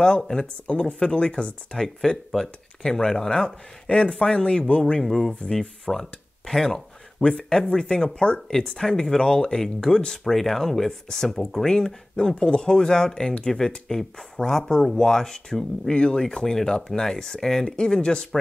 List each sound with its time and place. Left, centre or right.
0.3 s speech: centre
5.0 s speech: centre